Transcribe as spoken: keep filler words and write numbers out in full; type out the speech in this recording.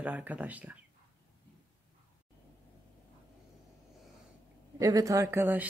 Arkadaşlar. Evet arkadaşlar.